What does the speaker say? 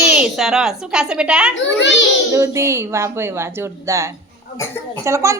સરસ. શું ખાશે બેટા? દૂધી. વાહ ભાઈ વાહ, જોરદાર. ચલો, કોણ?